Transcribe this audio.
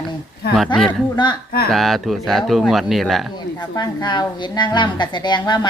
งวดนี้ สาธุเนาะ สาธุสาธุงวดนี้แหละ ถ้าฟังข่าวเห็นนางล่ำก็แสดงว่า